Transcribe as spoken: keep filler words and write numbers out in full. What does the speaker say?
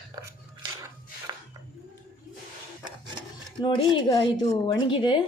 ನೋಡಿ, ಈಗ ಇದು ಒಣಗಿದೆ.